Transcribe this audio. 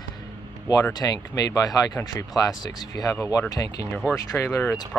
Water tank made by High Country Plastics. If you have a water tank in your horse trailer, it's